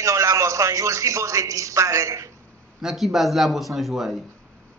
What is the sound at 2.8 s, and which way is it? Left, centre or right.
Speech, centre.